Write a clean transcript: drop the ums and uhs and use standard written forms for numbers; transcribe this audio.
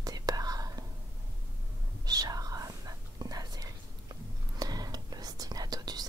Par Shahram Nazeri. L'ostinato du